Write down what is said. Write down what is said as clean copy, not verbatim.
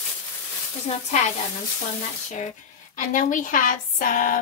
There's no tag on them, so I'm not sure. And then we have some